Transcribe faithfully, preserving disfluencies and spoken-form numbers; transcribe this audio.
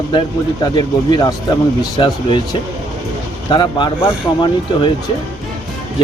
বন্দ্যোপাধ্যায়ের প্রতি তাদের গভীর আস্থা এবং বিশ্বাস রয়েছে। তারা বারবার প্রমাণিত হয়েছে।